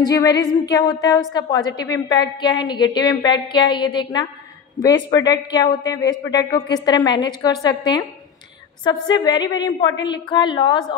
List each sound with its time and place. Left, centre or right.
0.0 s a woman's voice: centre